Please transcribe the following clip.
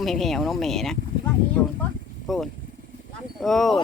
แหวๆ นมแม่นะ พูน โอ้